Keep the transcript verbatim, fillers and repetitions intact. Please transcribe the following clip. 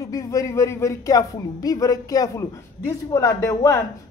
Be very, very, very careful. Be very careful. These people are the one.